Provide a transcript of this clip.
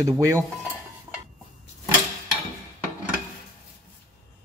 The wheel.